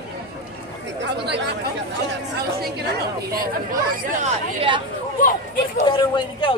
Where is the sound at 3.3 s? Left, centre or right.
Right.